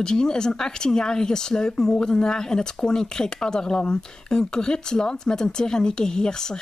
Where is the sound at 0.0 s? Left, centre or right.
Centre.